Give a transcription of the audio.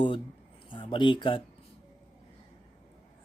Mga balikat.